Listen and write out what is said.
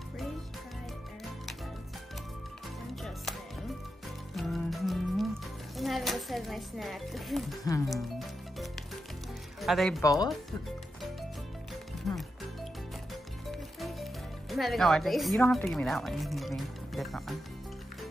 Freeze-dried eggplant. Interesting. I'm having this as my snack. Are they both? No, I'm having all these. You don't have to give me that one. You can give me a different one.